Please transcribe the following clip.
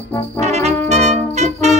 (no speech)